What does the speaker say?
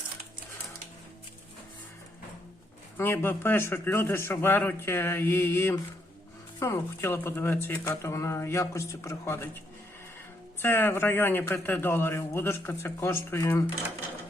Ніби пишуть люди, що беруть її. Ну, хотіла подивитися, яка то вона якості приходить. Це в районі 5 доларів. Вудочка це коштує.